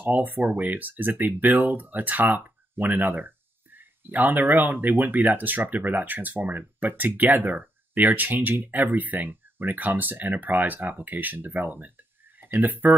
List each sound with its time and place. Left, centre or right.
0.0 s speech: right